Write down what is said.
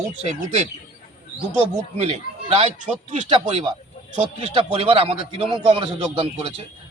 সেই বুথের দুটো বুথ মিলে প্রায় 36টা পরিবার আমাদের তৃণমূল কংগ্রেসে যোগদান করেছে।